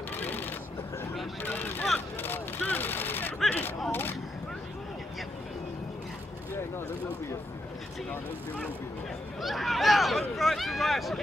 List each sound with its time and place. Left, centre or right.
0.1 s shuffling cards: left
1.4 s vehicle: left
2.2 s a sound: left
3.4 s speech: left
9.4 s speech: centre